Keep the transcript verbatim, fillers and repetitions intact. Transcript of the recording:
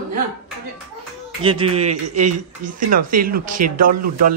也就哎，一是那些路开到路到。